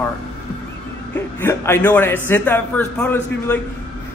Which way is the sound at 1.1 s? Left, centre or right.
Centre.